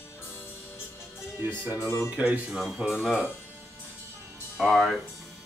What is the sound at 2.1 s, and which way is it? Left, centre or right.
Speech, centre.